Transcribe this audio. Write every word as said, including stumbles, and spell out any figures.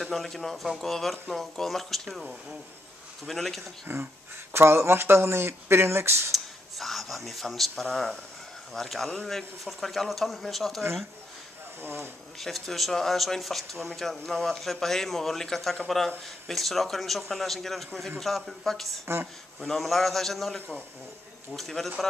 Seinni hálfleikinn og fáum góða vörn og góða markvörslu og, og þú vinnur leikinn þannig. Já. Hvað vantaði þarna í byrjun leiks? Það var, mér fannst bara, það var ekki alveg, fólk var ekki alveg á tánum eins og átti að vera. Mm. Og hleyptu þessu aðeins of einfalt, vorum ekki að ná að hlaupa heim og vorum líka að taka bara vitlausar ákvarðanir sóknarlega sem gerði að verkum við fengum hraðaupp í bakið. Já. Og við náðum að laga það í seinni hálfleik og, og úr því verður bara.